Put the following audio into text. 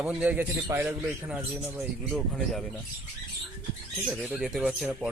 এমন জায়গা আছে যে পায়রাগুলো এখানে আসবে না বা এইগুলো ওখানে যাবে না, ঠিক আছে? এটা যেতে পারছে না।